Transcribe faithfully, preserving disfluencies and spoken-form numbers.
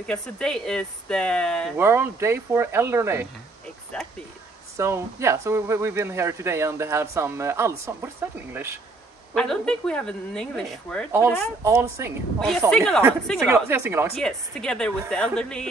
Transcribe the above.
Because today is the World Day for Elderly. Exactly. So yeah, so we, we've been here today and had some uh, allsång. What is that in English? I don't think we have an English word for All that. All sing. All song. Yeah, Sing along, sing along. Yeah, sing alongs. Yes, together with the elderly.